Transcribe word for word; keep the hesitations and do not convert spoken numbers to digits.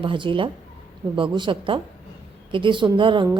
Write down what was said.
भाजीला. तुम्ही बघू शकता किती सुंदर रंग.